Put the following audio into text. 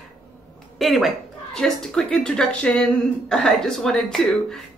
Anyway, just a quick introduction. I just wanted to